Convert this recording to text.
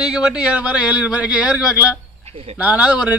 நீங்க மட்டும் 7 மரம் 7 மரம் ஏறுக்கு பார்க்கலாம். நானாவது ஒரு.